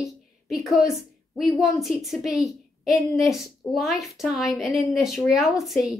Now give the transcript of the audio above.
Because we want it to be in this lifetime and in this reality.